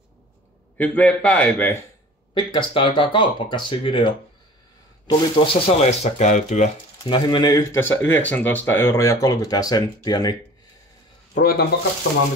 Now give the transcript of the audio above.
Hyvää päivää. Pitkästä aikaa kauppakassivideo. Tuli tuossa saleessa käytyä. Näihin menee yhteensä 19 euroa 30 senttiä, niin ruvetaanpa katsomaan.